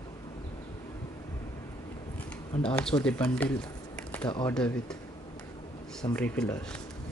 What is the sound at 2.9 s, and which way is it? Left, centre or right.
Speech, centre.